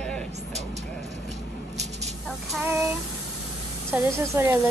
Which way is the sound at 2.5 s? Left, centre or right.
Centre.